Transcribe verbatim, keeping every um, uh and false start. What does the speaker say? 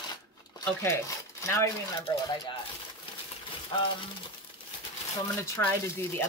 Okay, now I remember what I got. Um, so I'm gonna try to do the other.